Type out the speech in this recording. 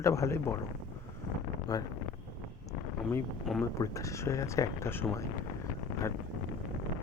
ভালোই বড়। এবার আমার পরীক্ষা শেষ হয়ে গেছে 1টার সময়, আর।